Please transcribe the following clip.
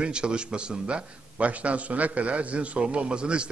Çalışmasında baştan sona kadar sizin sorumlu olmasını isterim.